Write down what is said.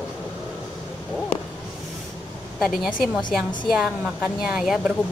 Tadinya sih mau siang-siang makannya ya, berhubung.